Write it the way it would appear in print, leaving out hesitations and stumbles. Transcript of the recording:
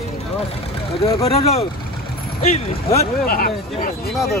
Не надо.